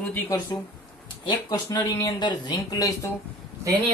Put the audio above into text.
કરશું. એક કસનળીની અંદર ઝીંક લઈશું, તેની